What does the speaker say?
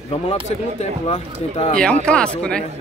Vamos lá pro segundo tempo lá, tentar E é um clássico, né?